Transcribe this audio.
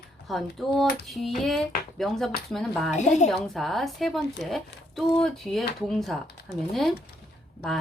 很多 뒤에 명사 붙으면 많은 명사. 세 번째, 多 뒤에 동사 하면은.